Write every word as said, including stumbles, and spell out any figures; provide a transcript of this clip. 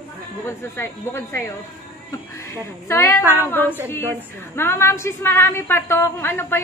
Bukod sa bukod sa'yo. Ganun. So, ayan mga Parang do's and mamshies. don'ts na. Mga mamshies, marami pa to. Kung ano pa.